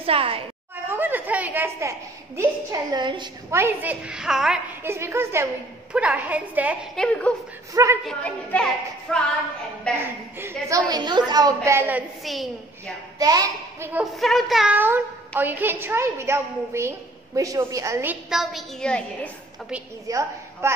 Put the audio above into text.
Side. I forgot to tell you guys that this challenge, why is it hard? It's because that we put our hands there, then we go front and back. Front and back. That's So we lose our balancing. Yeah. Then we will fall down, or you can try it without moving, which will be a little bit easier, like this, a bit easier. But